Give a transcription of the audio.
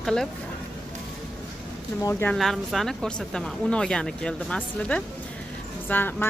Qilib nima olganlarimizni ko'rsataman. Un olgani keldim aslida. Man.